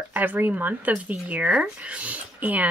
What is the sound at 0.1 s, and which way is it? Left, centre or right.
Speech, right.